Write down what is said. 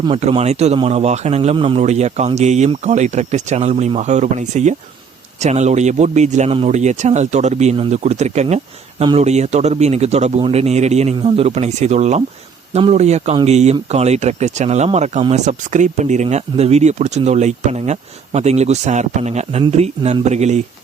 மற்றும் அனைத்து விதமான வாகனங்களும் நம்மளுடைய காங்கேயம் காலை டிராக்டர்ஸ் சேனல் மூலியமாக விற்பனை செய்ய சேனலுடைய போர்ட் பேஜில் நம்மளுடைய சேனல் தொடர்பு எண் வந்து கொடுத்துருக்கேங்க. நம்மளுடைய தொடர்பு எண்ணுக்கு தொடர்பு கொண்டு நேரடியாக நீங்கள் வந்து விற்பனை செய்துள்ளலாம். நம்மளுடைய காங்கேயம் காலை டிராக்டர் சேனலை மறக்காமல் சப்ஸ்கிரைப் பண்ணிடுங்க. இந்த வீடியோ பிடிச்சிருந்தோ லைக் பண்ணுங்கள், மற்றவங்களுக்கும் ஷேர் பண்ணுங்கள். நன்றி நண்பர்களே.